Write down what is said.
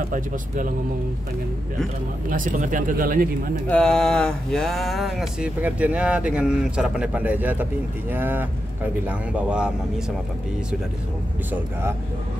Pak Haji pas Gala ngomong pengen diantar ngasih pengertian ke Galanya gimana gitu? Ya ngasih pengertiannya dengan cara pandai-pandai aja, tapi intinya kami bilang bahwa mami sama papi sudah di surga.